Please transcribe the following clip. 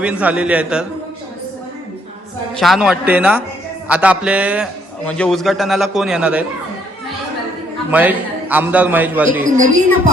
नवीन झालेली आहे तर छान वाटते ना. आता आपले म्हणजे उद्घाटनाला कोण येणार आहेत? महेश, आमदार महेश बालदी. एक नवीन.